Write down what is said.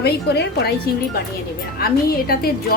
এই করে কড়াই চিংড়ি বানিয়ে নেবেন। আমি এটাতে জল